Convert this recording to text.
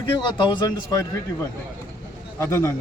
ఒక 1000 square feet ఇవ్వండి అదనంగా.